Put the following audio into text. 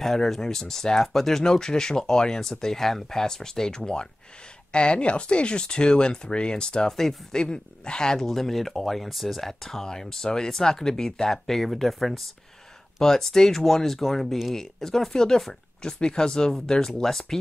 Competitors, maybe some staff, but there's no traditional audience that they've had in the past for stage one. And, you know, stages 2 and 3 and stuff, they've had limited audiences at times, so it's not going to be that big of a difference. But stage one is going to feel different just because of there's less people.